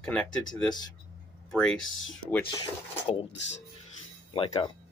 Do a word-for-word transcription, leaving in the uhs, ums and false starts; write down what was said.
Connected to this brace, which holds like a